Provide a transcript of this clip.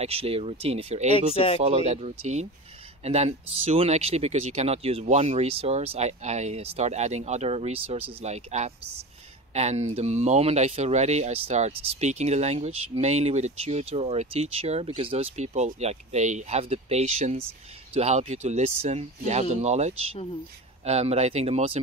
Actually a routine. If you're able to follow that routine, and then soon actually, because you cannot use one resource, I start adding other resources like apps. And the moment I feel ready, I start speaking the language, mainly with a tutor or a teacher, because those people, like, they have the patience to help you to listen. They have the knowledge. But I think the most